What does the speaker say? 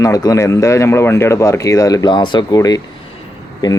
നടക്കുന്നുണ്ട്. എന്തായാലും നമ്മൾ വണ്ടി അവിടെ പാർക്ക് ചെയ്താൽ ഗ്ലാസ്സൊക്കെ കൂടി പിന്നെ.